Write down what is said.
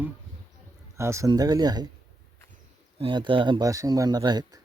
आज संध्याकाळी आहे आणि आता बाशिंग बांधणार आहेत.